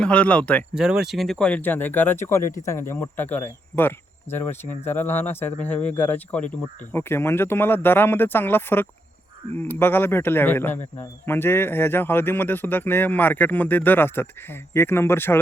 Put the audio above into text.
हळद लावताय. दरवर्षी किती क्वालिटी चांगली आहे, गराची क्वालिटी चांगली आहे, मोठा कर आहे. दरवर्षी किती जरा लहान असायचं, पण ह्यावेळी गराची क्वालिटी मोठी आहे. ओके, म्हणजे तुम्हाला दरामध्ये चांगला फरक बघायला भेटेल यावेळेला. भेटणार भेटणार. म्हणजे ह्याच्या हळदीमध्ये सुद्धा नाही मार्केटमध्ये दर असतात. एक नंबर.